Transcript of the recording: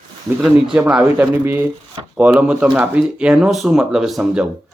મિત્રો, નીચે પણ આવી ટાઈપની બે કોલમો તમે આપી છે, એનો શું મતલબ એ સમજાવું.